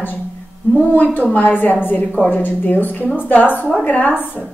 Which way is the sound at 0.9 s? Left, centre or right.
Left.